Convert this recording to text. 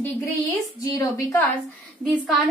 Degree is 0 because these